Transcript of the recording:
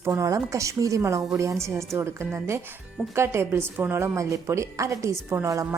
സ്പൂണോളം കശ്മീരി മുളക് പൊടിയാണ് ചേർത്ത് കൊടുക്കുന്നത്. 3/4 ടേബിൾ സ്പൂണോളം മല്ലിപ്പൊടി, 1/2 ടീസ്പൂണോളം.